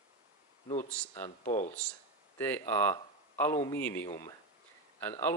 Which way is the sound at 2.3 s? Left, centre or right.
Centre.